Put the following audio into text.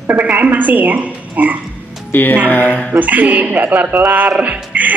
PPKM masih ya? Ya. Iya. Nah, masih nggak kelar-kelar.